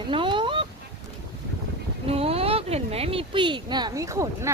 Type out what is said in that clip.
นก นกเห็นไหมมีปีกน่ะ มีขนน่ะ